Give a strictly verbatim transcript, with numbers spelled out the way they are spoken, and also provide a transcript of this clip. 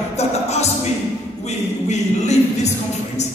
That as we, we, we leave this conference,